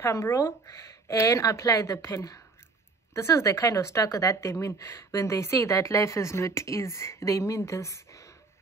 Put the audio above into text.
Palm roll and apply the pen. This is the kind of struggle that they mean when they say that life is not easy. They mean this.